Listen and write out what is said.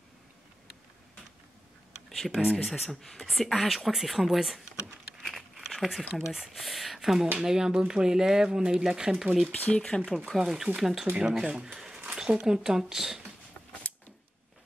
Je sais pas ce que ça sent. C'est... Ah, je crois que c'est framboise. Je crois que c'est framboise. Enfin bon, on a eu un baume pour les lèvres, on a eu de la crème pour les pieds, crème pour le corps et tout, plein de trucs. Donc, trop contente.